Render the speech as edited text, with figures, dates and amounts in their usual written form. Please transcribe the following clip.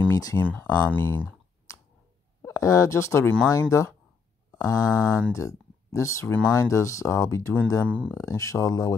Meet Him. Ameen. Just a reminder, and these reminders, I'll be doing them inshallah.